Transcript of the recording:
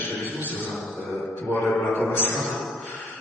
Ще візьмуся за твори Брата Олександра.